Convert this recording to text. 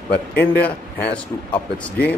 But India has to up its game.